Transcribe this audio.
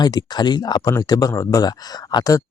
माहिती खाली आपण इथे बघणार आहोत. बघा आता.